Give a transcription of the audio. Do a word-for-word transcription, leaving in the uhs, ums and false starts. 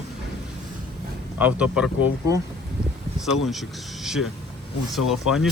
Автопарковку. Салончик ще у целофані.